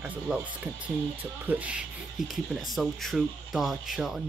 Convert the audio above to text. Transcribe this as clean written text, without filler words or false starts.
As the Los continue to push, he keeping it so true, thought y'all.